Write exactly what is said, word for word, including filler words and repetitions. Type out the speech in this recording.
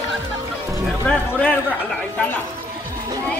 रुक रे, दूर है, रुक रे, हल्ला, ऐसा ना।